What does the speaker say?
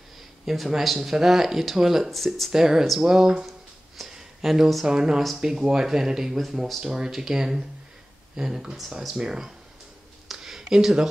Information for that. Your toilet sits there as well, and also a nice big wide vanity with more storage again, and a good size mirror. Into the